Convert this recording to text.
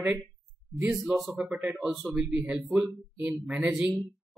This loss of appetite also will be helpful in managing.